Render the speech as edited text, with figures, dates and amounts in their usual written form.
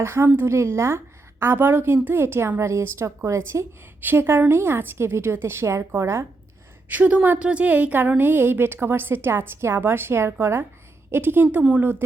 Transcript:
আলহামদুলিল্লাহ, আবারও কিন্তু এটি আমরা রিস্টক করেছি, সে কারণেই আজকে ভিডিওতে শেয়ার করা। শুধুমাত্র যে এই কারণেই এই বেড কভার সেটটি আজকে আবার শেয়ার করা, এটি কিন্তু মূল।